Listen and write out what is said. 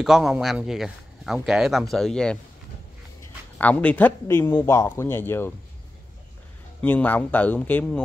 Có ông anh kia kìa, ông kể tâm sự với em, ông đi thích đi mua bò của nhà vườn, nhưng mà ông tự ông kiếm.